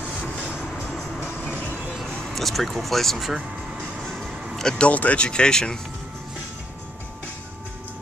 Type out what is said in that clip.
That's a pretty cool place, I'm sure. Adult education.